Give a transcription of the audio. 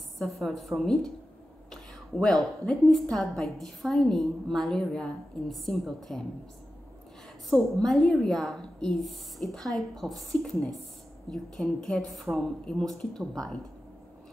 Suffered from it? Well, let me start by defining malaria in simple terms. So, malaria is a type of sickness you can get from a mosquito bite.